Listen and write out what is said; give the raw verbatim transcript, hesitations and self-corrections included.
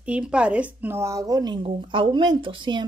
Impares no hago ningún aumento, siempre.